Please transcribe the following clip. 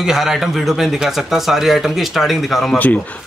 हर item video पे नहीं दिखा सकता, सारी आइटम की स्टार्टिंग दिखा रहा हूँ आपको।